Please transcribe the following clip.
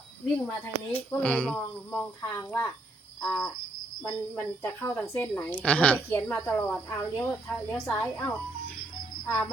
วิ่งมาทางนี้ก็เลยมองทางว่า มันจะเข้าทางเส้นไหน อ่าฮะ ก็จะเขียนมาตลอดเอาเลี้ยวซ้ายเอ้า